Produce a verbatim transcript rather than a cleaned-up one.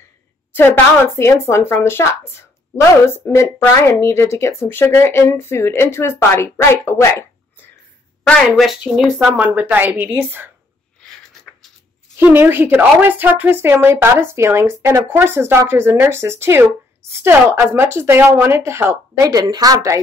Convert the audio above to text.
to balance the insulin from the shots. Lows meant Brian needed to get some sugar and food into his body right away. Brian wished he knew someone with diabetes. He knew he could always talk to his family about his feelings, and of course his doctors and nurses too. Still, as much as they all wanted to help, they didn't have diabetes.